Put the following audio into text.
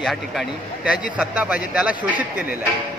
या ठिकाणी त्याची सत्ता पाहिजे त्याला शोषित केलेलं आहे.